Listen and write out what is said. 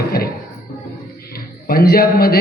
पंजाबमध्ये.